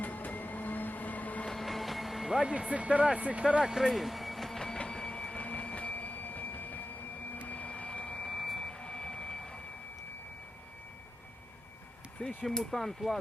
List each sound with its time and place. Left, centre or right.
0.0 s train: left
1.5 s vehicle: centre
2.4 s speech: right
3.6 s speech: centre
4.8 s printer: centre; by 6.8 s left
7.4 s a sound: left
8.3 s a sound: centre
8.8 s a sound: centre
12.5 s speech: centre